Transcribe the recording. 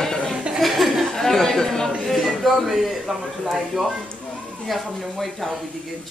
Di doomi Ramatulaay Joox, ki nga xam ne mooy taaw bu jigéen.